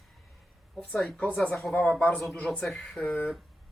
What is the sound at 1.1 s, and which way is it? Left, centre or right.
Speech, centre.